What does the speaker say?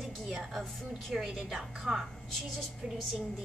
Ghia of foodcurated.com. She's just producing the